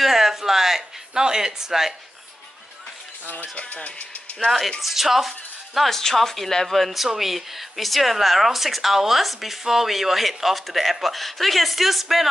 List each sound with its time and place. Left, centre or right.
0.0 s a sound: centre
1.1 s speech: right
3.5 s speech: left
4.8 s speech: centre
5.9 s speech: centre
6.8 s speech: centre